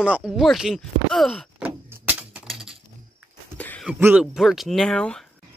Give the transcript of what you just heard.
Not working. Ugh. Will it work now?